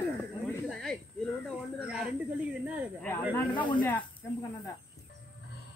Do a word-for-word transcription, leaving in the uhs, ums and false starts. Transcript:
இதுல ஒண்ணு ஒண்ணு தான், ரெண்டு சொல்லிக்குது. என்ன இது? அண்ணாண்ட தான் ஒண்ணு, செம்பு கண்ணாண்ட.